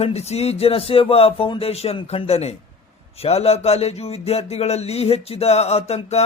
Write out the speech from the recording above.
ಖಂಡಿಸಿ ಜನಸೇವಾ ಫೌಂಡೇಶನ್ ಖಂಡನೆ. ಶಾಲಾ ಕಾಲೇಜು ವಿದ್ಯಾರ್ಥಿಗಳಲ್ಲಿ ಹೆಚ್ಚಿದ ಆತಂಕ.